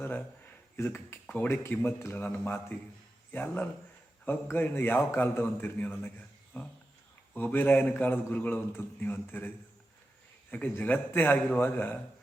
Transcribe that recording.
ಇದಕ್ಕೆ ಕೌಡಿ ಕಿಮ್ಮತ್ತಿಲ್ಲ ನನ್ನ ಮಾತಿಗೆ. ಎಲ್ಲರೂ ಹೊಗ್ಗ ಇನ್ನು ಯಾವ ಕಾಲದವ ಅಂತೀರಿ ನೀವು ನನಗೆ? ಓಬೇರಾಯನ ಕಾಲದ ಗುರುಗಳು ಅಂತಂತ ನೀವು ಅಂತೀರಿ. ಯಾಕೆ ಜಗತ್ತೇ ಆಗಿರುವಾಗ.